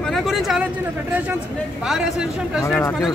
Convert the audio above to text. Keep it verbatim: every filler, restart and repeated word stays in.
మన గురించి ఆలోచించిన federations, bar association presidents మన.